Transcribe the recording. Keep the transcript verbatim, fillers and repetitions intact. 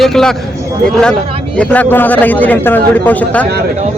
एक लाख. एक लाख एक लाख दोन हजारला घेतलेली मित्रांनो जोडी पाहू शकता.